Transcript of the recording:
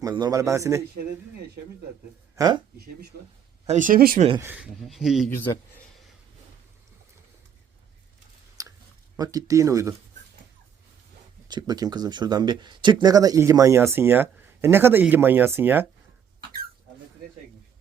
Normalde ben seni... İşe dedin ya, işemiş zaten. Ha? İşemiş bak. Ha, işemiş mi? İyi, güzel. Bak gitti yine uyudu. Çık bakayım kızım şuradan bir. Çık, ne kadar ilgi manyağısın ya. Ya ne kadar ilgi manyağısın ya. Annesine çekmiş.